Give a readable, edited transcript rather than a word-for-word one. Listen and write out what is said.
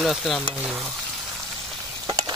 আজকে রান্না হয়ে যাবে।